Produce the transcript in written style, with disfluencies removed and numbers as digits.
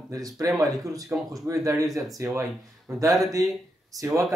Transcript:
د سپری مالیکول چې کوم خوشبو وي، دا ډېر زیات سیوا وي. نو دا د دې سیوا.